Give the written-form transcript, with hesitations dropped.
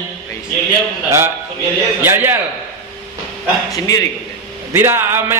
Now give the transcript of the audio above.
Yel-yel, Komandan. Yel-yel. Sendiri, Komandan. Tidak.